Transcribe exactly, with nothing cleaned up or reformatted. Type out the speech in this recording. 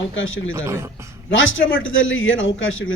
ಅವಕಾಶಗಳಿದ್ದಾವೆ, ರಾಷ್ಟ್ರ ಮಟ್ಟದಲ್ಲಿ ಏನು ಅವಕಾಶಗಳಿದ್ದಾವೆ.